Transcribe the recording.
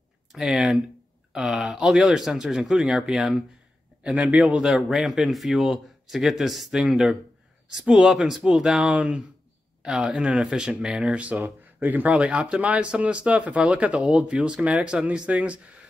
and all the other sensors, including RPM, and then be able to ramp in fuel to get this thing to spool up and spool down in an efficient manner. So we can probably optimize some of this stuff. If I look at the old fuel schematics on these things,